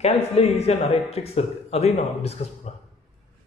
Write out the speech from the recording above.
கேல்சிலே ஈஸியாக நிறைய ட்ரிக்ஸ் இருக்குது, அதையும் நான் டிஸ்கஸ் பண்ணுறேன்.